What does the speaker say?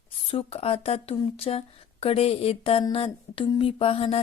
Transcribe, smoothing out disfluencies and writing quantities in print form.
सुख आता तुमच्याकडे येताना तुम्ही पाहणार.